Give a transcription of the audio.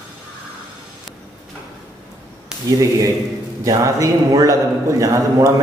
ये देखिए जहाँ से ये मोड़ लगा, बिल्कुल जहाँ से मोड़ा।